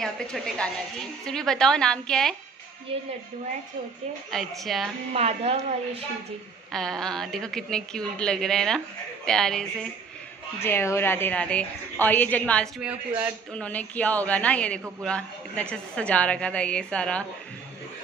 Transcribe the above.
यहाँ पे छोटे कान्हा जी। फिर भी बताओ नाम क्या है? ये लड्डू हैं छोटे। अच्छा। माधव और ये शिव जी। देखो कितने क्यूट लग रहे हैं ना, प्यारे से। जय हो राधे राधे। और ये जन्माष्टमी में पूरा उन्होंने किया होगा ना, ये देखो पूरा इतना अच्छा से सजा रखा था ये सारा।